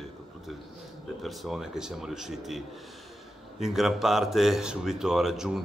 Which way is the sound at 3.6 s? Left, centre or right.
Centre.